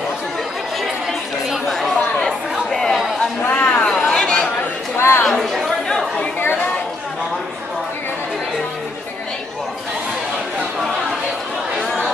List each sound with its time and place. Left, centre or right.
1.7 s chatter: centre
3.4 s a sound: left
4.1 s chatter: centre
4.9 s chatter: left
5.2 s chatter: centre
5.9 s chatter: centre